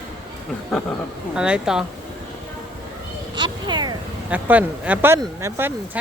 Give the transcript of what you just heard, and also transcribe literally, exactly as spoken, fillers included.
อะไรต่อ Apple. แอปเปิลแอปเปิลแอปเปิลใช่。